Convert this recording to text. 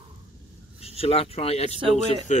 Shall I try explosive first?